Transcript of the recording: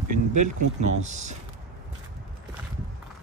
Une belle contenance.